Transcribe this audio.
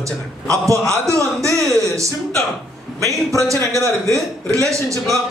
பிரச்சனை. அப்போ அது வந்து சிம்டம். மெயின் பிரச்சனை எங்க தான் இருக்குது? ரிலேஷன்ஷிப்ல தான்.